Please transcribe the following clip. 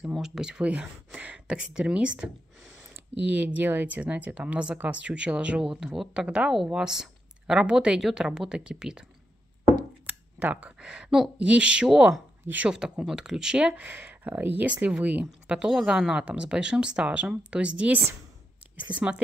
Может быть, вы таксидермист и делаете, знаете, там на заказ чучела животных. Вот тогда у вас работа идет, работа кипит. Так, ну, еще в таком вот ключе, если вы патологоанатом с большим стажем, то здесь, если